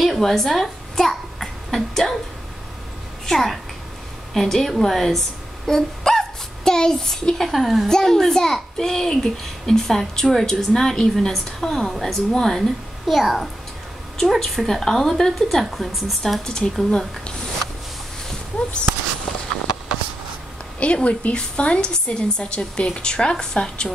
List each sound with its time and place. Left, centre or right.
0.0 s a child's voice: centre
3.3 s a woman's voice: centre
7.9 s a child's voice: centre
20.8 s a woman's voice: left